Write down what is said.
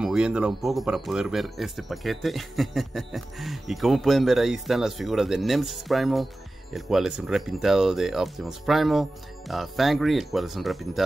Moviéndola un poco para poder ver este paquete. Y como pueden ver, ahí están las figuras de Nemesis Primal, el cual es un repintado de Optimus Primal, Fangry, el cual es un repintado